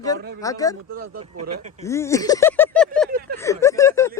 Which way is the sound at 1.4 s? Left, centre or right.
Right.